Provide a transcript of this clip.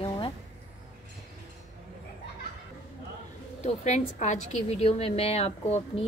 हुए हैं। तो फ्रेंड्स, आज की वीडियो में मैं आपको अपनी